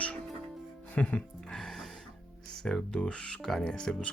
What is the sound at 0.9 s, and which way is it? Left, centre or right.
Speech, left.